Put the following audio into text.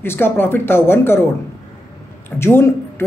इसका प्रॉफिट था 1 करोड़। जून।